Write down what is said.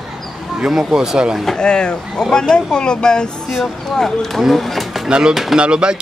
Yo moko osala. Obandaki koloba sur quoi? Nalobaki.